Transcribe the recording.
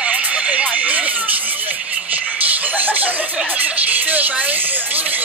Do it, Riley. Do it.